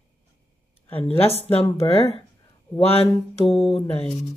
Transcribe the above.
And last number, 129.